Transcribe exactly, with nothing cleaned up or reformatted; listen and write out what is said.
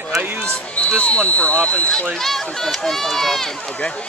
I use this one for offense play since my son plays offense. Okay.